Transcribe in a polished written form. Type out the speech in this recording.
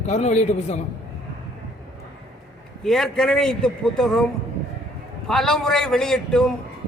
கருணை வெளியிட்ட புத்தகம். ஏற்கனவே இந்த புத்தகம் பல முறை வெளியிட்டும்.